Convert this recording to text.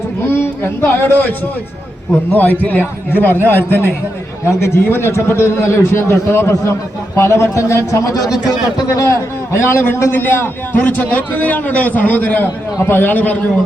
എന്തായടോ ചോദിച്ചു. ഒന്നും ആയിട്ടില്ല, ഇത് പറഞ്ഞ മാതിരി തന്നെ ഞങ്ങൾക്ക് ജീവൻ രക്ഷപ്പെട്ടതിന് നല്ല വിഷയം. തൊട്ടതാ പ്രശ്നം. പലവട്ടം ഞാൻ ക്ഷമ ചോദിച്ചു, തൊട്ടതിന് അയാളെ മിണ്ടുന്നില്ല, തുറിച്ച് നോക്കുകയാണോ സഹോദര. അപ്പൊ അയാള് പറഞ്ഞു,